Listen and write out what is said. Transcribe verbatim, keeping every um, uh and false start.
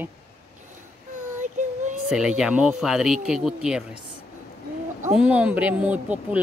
Se le llamó Fadrique Gutiérrez, un hombre muy popular.